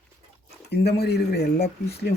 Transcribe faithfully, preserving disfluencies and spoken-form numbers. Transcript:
இந்த மாதிரி இருக்கிற எல்லா பீஸ்லேயும்.